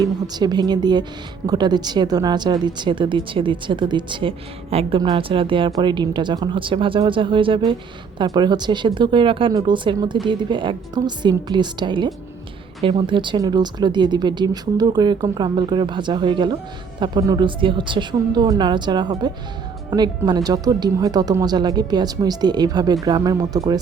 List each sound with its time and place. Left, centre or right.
0.0 s speech: centre